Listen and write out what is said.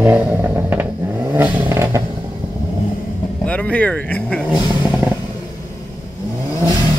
Let them hear it.